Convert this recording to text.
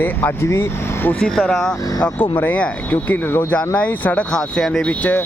اج وی اسے طرح گھم رہے ہے، کیونکہ روزانہ ہی سڑک حادثیاں دے وچ۔